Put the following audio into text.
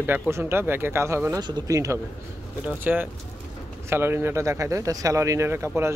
Back পোর্শনটা, ব্যাকে কাজ হবে না, শুধু প্রিন্ট হবে। এটা হচ্ছে স্যালোয়ার ইনারটা দেখাই দেয়। এটা স্যালোয়ার ইনারের কাপড়।